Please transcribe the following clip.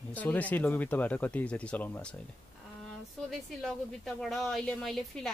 स्वदेशी लघुवित्तबाट कति जति चलाउनु भएको छ अहिले? स्वदेशी लघुवित्तबाट अहिले मैले फिलहाल।